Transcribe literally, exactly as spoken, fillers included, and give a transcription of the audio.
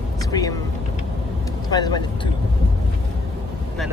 Scream twenty twenty-two.